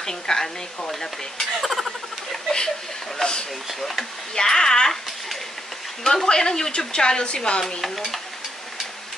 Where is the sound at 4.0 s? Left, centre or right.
Left.